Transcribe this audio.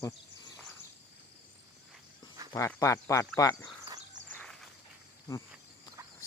ปาด ปาด ปาด ปาด